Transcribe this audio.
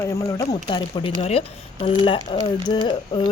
നമ്മളിവിടെ മുത്താറിപ്പൊടി എന്ന് പറയും. നല്ല ഇത്.